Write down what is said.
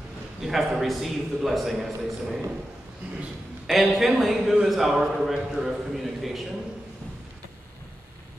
You have to receive the blessing, as they say. And Kenley, who is our Director of Communication.